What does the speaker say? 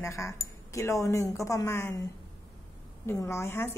นะคะ กิโลหนึ่งก็ประมาณ 150